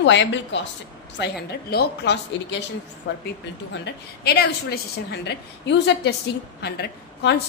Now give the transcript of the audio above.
Viable cost 500, low cost education for people 200, data visualization 100, user testing 100,